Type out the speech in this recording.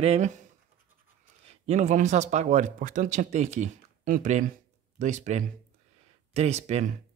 Prêmio. E não vamos raspar agora. Portanto, a gente tem aqui um prêmio, dois prêmios, três prêmios.